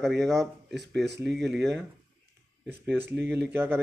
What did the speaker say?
करिएगा, स्पेशली के लिए क्या करें।